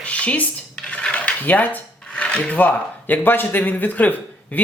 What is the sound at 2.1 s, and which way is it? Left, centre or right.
Speech, centre.